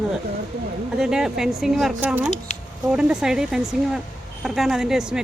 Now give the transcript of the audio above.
അതിന്റെ ഫെൻസിങ് വർക്കാണ്. റോഡിന്റെ സൈഡിൽ ഫെൻസിങ് വർക്കാണ് അതിന്റെ എസ്റ്റിമേറ്റ്.